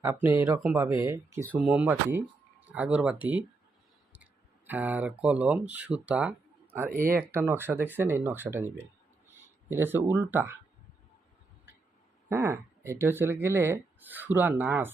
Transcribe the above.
আপনি এরকমভাবে কিছু মোমবাতি, আগরবাতি আর কলম, সুতা, আর এই একটা নকশা দেখছেন, এই নকশাটা নেবেন। এটা হচ্ছে উল্টা, হ্যাঁ, এটা হচ্ছে গেলে সুরা নাস।